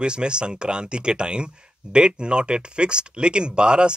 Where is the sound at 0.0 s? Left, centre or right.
Right.